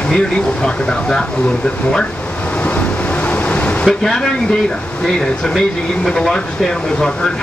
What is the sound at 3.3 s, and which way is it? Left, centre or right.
Vehicle, left.